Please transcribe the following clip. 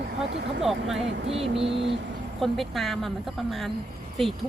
เพราะที่เขาบอกมาที่มีคนไปตามมันก็ประมาณ4 ทุ่ม